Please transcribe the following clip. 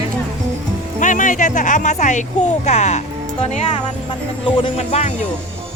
ไม่จะเอามาใส่คู่กับตัวเนี้ยมันรูนึงมันว่างอยู่